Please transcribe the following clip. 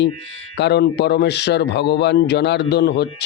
কারণ পরমেশ্বর ভগবান জনার্দন হচ্ছেন।